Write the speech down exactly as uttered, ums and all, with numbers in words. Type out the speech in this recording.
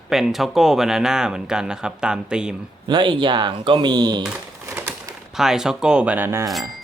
เป็น choco banana เหมือนกันนะครับ ตามธีม แล้วอีกอย่างก็มี พาย choco banana.